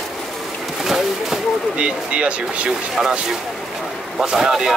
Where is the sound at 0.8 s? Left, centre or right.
Centre.